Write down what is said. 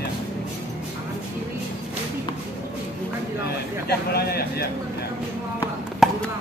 Tangan kiri putih, bukan dilawan. Ya, bolanya ya. Ya. Melawan.